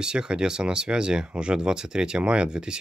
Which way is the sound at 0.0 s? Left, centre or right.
Centre.